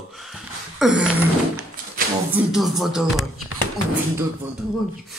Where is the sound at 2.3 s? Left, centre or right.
Centre.